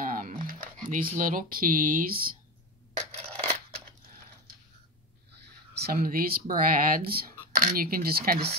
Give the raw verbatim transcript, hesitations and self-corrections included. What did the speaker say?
Um, these little keys, some of these brads, and you can just kind of